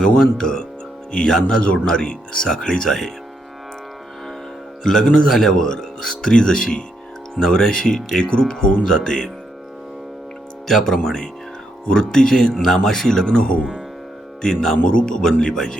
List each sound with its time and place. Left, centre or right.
0.0 s speech: centre
1.6 s speech: left
1.9 s speech: centre
4.8 s speech: centre
10.7 s speech: centre
13.2 s speech: left
14.4 s speech: centre
14.8 s speech: left